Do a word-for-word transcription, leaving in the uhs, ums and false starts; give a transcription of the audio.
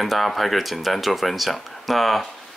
跟大家拍个简单做分享。那。